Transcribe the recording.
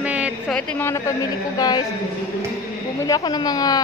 So, ito yung mga napamili ko, guys. Bumili ako ng mga